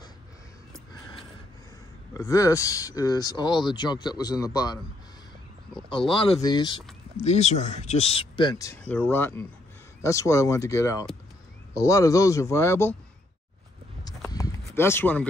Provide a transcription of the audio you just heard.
This is all the junk that was in the bottom. A lot of these are just spent. They're rotten. That's what I wanted to get out. A lot of those are viable. That's what I'm